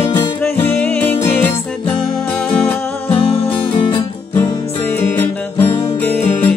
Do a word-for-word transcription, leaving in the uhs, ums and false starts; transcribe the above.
रहेंगे सदा, तुमसे न होंगे।